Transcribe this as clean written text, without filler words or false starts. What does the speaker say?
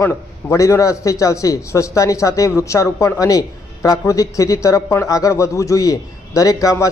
પણ વડીલોના રસ્તે ચાલશે. સ્વચ્છતાની સાથે વૃક્ષારોપણ અને પ્રાકૃતિક ખેતી તરફ પણ આગળ વધવું જોઈએ. દરેક ગામવાસી.